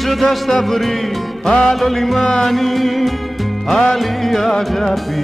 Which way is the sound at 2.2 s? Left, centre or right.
Left.